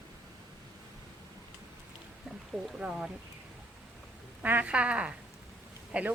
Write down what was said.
น้ำพุร้อน มาค่ะ ถ่ายรูป